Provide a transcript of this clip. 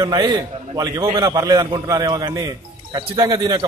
ఉన్నాయి, వాళ్ళకి ఇవ్వకపోయినా పర్లేదు అనుకుంటున్నారేమో కానీ ఖచ్చితంగా దీని యొక్క